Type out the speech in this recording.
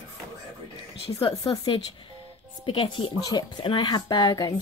She's got sausage, spaghetti and chips, and I have burger and